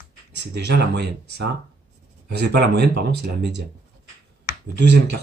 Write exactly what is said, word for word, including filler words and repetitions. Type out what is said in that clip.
C'est déjà la moyenne. Ça, c'est pas la moyenne, pardon, c'est la médiane. Le deuxième quart.